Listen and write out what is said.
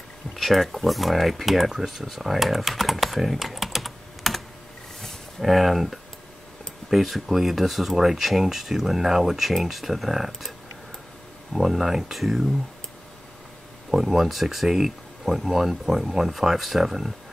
Check what my IP address is, ifconfig, and basically this is what I changed to, and now it changed to that 192.168.1.157.